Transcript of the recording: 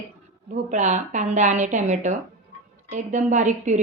भोपळा, कांदा आणि टॅमॅटो एकदम बारीक प्युरी.